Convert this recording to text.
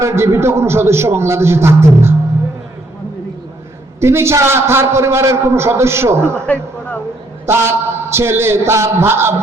জীবিত কোনো সদস্য বাংলাদেশে থাকতেন না। তিনি ছাড়া তার পরিবারের কোনো সদস্য, তার ছেলে, তার